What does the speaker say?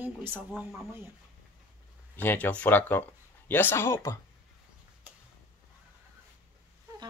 E só vou arrumar amanhã. Gente, é um furacão. E essa roupa?